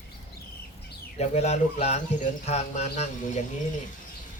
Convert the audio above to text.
อย่างเวลาลูกหลานที่เดินทางมานั่งอยู่อย่างนี้นี่